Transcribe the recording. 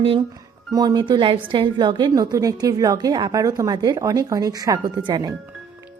মর্মিত lifestyle ভ্লগের নতুন একটি ভ্লগে আবারও তোমাদের অনেক অনেক স্বাগত জানাই।